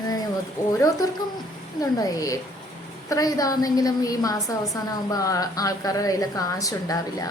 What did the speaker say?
ഓരോരുത്തർക്കും ഇതുണ്ടോ, എത്ര ഇതാണെങ്കിലും ഈ മാസം അവസാനമാകുമ്പോൾ ആൾക്കാരുടെ കയ്യിൽ കാശുണ്ടാവില്ല.